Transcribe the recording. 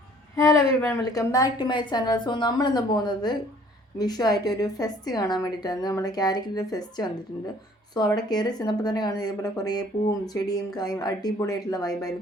Hello everyone, welcome back to my channel. So നമ്മളിന്ന് പോകുന്നത് വിഷു ആയിട്ടൊരു ഫെസ്റ്റ് കാണാൻ വേണ്ടിയിട്ടാണ്. നമ്മുടെ കാലിക്കറ്റിൽ ഫെസ്റ്റ് വന്നിട്ടുണ്ട്. സോ അവിടെ കയറി ചെന്നപ്പോൾ തന്നെ കാണുന്നത് ഇതേപോലെ കുറേ പൂവും ചെടിയും കായും അടിപൊളിയായിട്ടുള്ള വൈബായിരുന്നു.